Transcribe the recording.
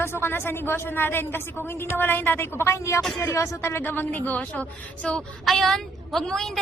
Ka na sa negosyo natin kasi kung hindi nawala yung tatay ko, baka hindi ako seryoso talaga magnegosyo. So, ayun, wag mo.